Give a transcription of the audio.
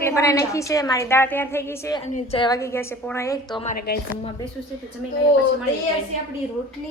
બનાવી નાખી છે, મારી દાળ તૈયાર થઈ ગઈ છે અને વાગી ગયા છે 12:45. તો અમારે ગાય જમવા બેસવું છે, તો જમી લઈએ પછી મળીએ. તૈયાર છે આપણી રોટલી.